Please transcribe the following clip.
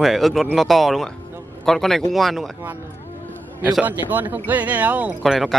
Phải ức nó to đúng không ạ? Con này cũng ngoan đúng không ạ? Ngoan. Nhiều con trẻ con không cưới được đây đâu. Con này nó cá.